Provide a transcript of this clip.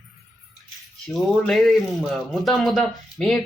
शिव लय मुद्दाम मुद्दाम मी.